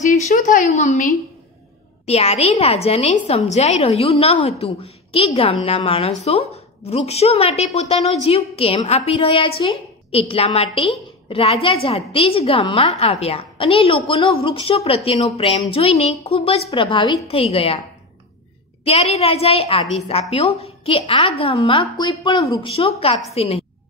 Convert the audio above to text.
શું થયું મમ્મી? ત્યારે રાજાને સમજાઈ રહ્યું ન હતું કે ગામના માણસો વૃક્ષો માટે પોતાનો જીવ કેમ આપી રહ્યા છે. એટલા માટે રાજા જાતે જ ગામમાં આવ્યા અને લોકોનો વૃક્ષો પ્રત્યેનો પ્રેમ જોઈને ખૂબ જ પ્રભાવિત થઈ ગયા. ત્યારે રાજાએ આદેશ આપ્યો કે આ ગામમાં કોઈ પણ વૃક્ષો કાપશે નહીં.